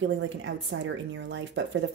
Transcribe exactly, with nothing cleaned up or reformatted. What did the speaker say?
Feeling like an outsider in your life. But for the